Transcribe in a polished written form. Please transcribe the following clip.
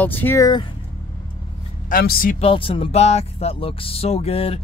Here, M seatbelts in the back. That looks so good.